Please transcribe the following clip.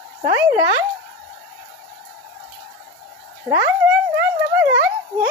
Run run run run বাবা, run.